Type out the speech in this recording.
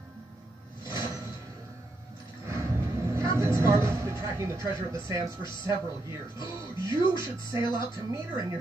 Captain Scarlet's been tracking the treasure of the sands for several years. You should sail out to meet her in your